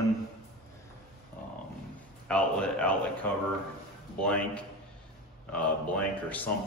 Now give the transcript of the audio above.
Outlet cover, blank, blank or something.